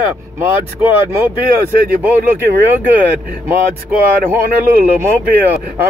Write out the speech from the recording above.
Mod Squad Mobile said you're both looking real good. Mod Squad Honolulu Mobile.